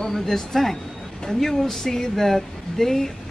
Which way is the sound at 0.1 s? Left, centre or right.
Centre.